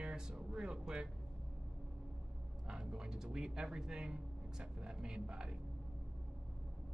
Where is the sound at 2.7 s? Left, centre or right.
Centre.